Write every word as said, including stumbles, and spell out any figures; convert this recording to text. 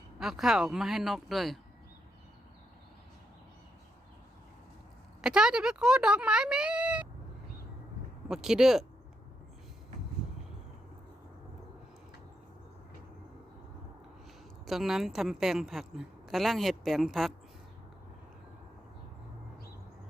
เอาข้าวออกมาให้นกด้วย อาจารย์จะไปคูดดอกไม้ไหม บักคิดเด้อ ตรงนั้นทำแปลงผักนะกำลังเห็ดแปลงผัก